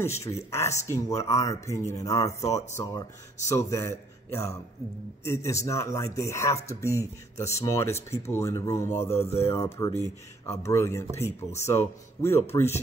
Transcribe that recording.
Ministry, asking what our opinion and our thoughts are so that it's not like they have to be the smartest people in the room, although they are pretty brilliant people. So we appreciate.